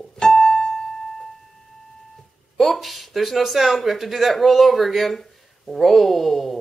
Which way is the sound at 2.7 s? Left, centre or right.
Centre.